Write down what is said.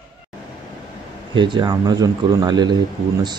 हे जे ॲमेझॉनकडून आलेलं हे पूर्ण.